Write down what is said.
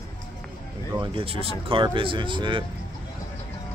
You go and get you some carpets and shit.